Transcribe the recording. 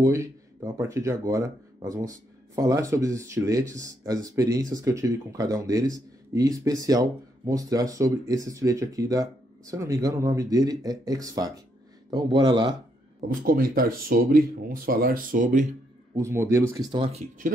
Hoje. Então, a partir de agora, nós vamos falar sobre os estiletes, as experiências que eu tive com cada um deles e, em especial, mostrar sobre esse estilete aqui da, se eu não me engano, o nome dele é Xfac. Então, bora lá, vamos comentar sobre, vamos falar sobre os modelos que estão aqui.